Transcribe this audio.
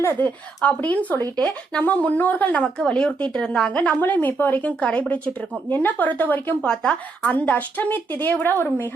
நல்லது அப்படின்னு சொல்லிட்டு நம்ம முன்னோர்கள் நமக்கு வலியுறுத்திட்டு இருந்தாங்க. நம்மளும் இப்போ வரைக்கும் கடைபிடிச்சிட்டு இருக்கோம். என்ன பொறுத்த வரைக்கும் பார்த்தா அந்த அஷ்டமி திதியை விட ஒரு மிக